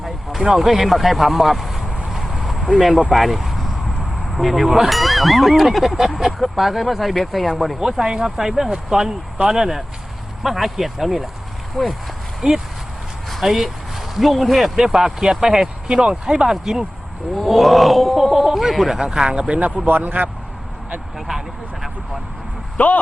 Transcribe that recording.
พี่น้องเคยเห็นบักไข่ผำบ่ครับ มันแมนบ่ป่านี่ แม่นอยู่บ่ คือป่าเคยมาใส่เบ็ดใส่หยังบ่นี่ โอ้ใส่ครับใส่เมื่อตอนนั้นน่ะมาหาเขียดแถวนี้แหละ เว้ย อีดไอ้ยุ่งเทพได้ฝากเขียดไปให้พี่น้องไทยบ้านกิน โอ้ยพูดอะข้างๆก็เป็นนักฟุตบอลครับ อันข้างๆนี่คือสนามฟุตบอลโจ